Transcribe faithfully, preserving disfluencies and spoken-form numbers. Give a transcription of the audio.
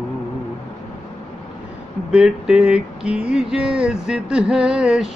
बेटे की ये जिद है।